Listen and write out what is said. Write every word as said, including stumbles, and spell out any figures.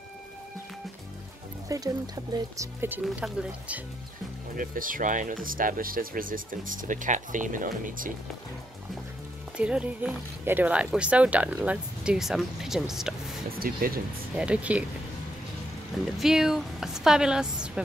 Pigeon tablet, pigeon tablet. I wonder if this shrine was established as resistance to the cat theme in Onomichi. Yeah, they were like, we're so done, let's do some pigeon stuff. Let's do pigeons. Yeah, they're cute. And the view is fabulous.